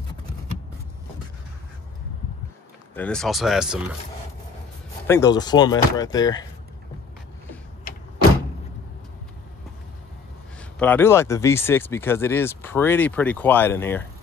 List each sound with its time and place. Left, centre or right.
3.0 s speech: centre
5.0 s speech: centre
7.9 s door: left
10.8 s speech: centre